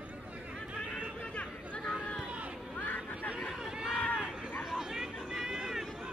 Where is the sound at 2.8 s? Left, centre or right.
Left.